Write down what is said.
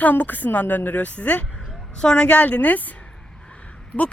Tam bu kısımdan döndürüyor sizi. Sonra geldiniz. Bu